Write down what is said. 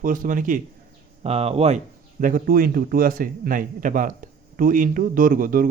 প্রস্থ মানে কি ওয়াই। দেখো 2 ইন্টু 2 আছে নাই, এটা বাদ, 2 ইন্টু দৈর্ঘ্য, দৈর্ঘ্য।